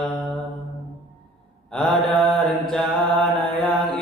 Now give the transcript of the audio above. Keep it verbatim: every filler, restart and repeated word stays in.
Ada rencana yang